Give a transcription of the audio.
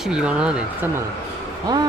12만원 하네. 13만원. 아.